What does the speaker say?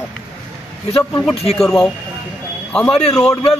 इस पुल को ठीक करवाओ। हमारी रोडवेज।